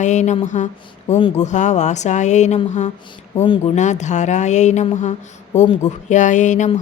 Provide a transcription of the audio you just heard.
నమః. ఓం గుహావాసాయై నమః. ఓం గుణాధారాయై నమః. ఓం గుహ్యాయై నమః.